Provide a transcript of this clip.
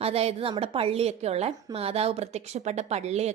അതായത് നമ്മുടെ പള്ളിയൊക്കെയുള്ള മാതാവ് പ്രത്യക്ഷപ്പെട്ട പള്ളി.